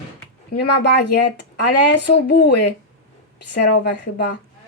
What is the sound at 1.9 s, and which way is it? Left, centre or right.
Speech, left.